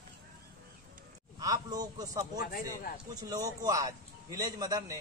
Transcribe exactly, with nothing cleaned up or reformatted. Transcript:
आप लोगों को सपोर्ट से कुछ लोगों को आज विलेज मदर ने।